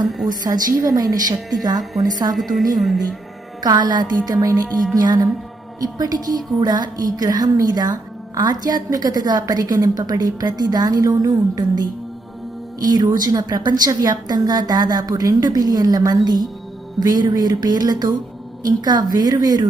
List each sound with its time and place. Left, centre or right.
0.5 s a woman's voice: right
2.3 s speech: centre
3.6 s a woman's voice: right